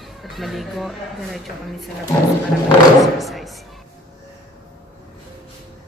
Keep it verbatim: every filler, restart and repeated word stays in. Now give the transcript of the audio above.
At maligo, diretso kami sa labas para mag-exercise.